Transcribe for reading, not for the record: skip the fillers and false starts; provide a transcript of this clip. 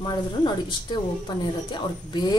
ಮಾಡಿದ್ರು ನೋಡಿ ಇಷ್ಟೇ ಓಪನ್ ಇರುತ್ತೆ. ಅವ್ರಿಗೆ.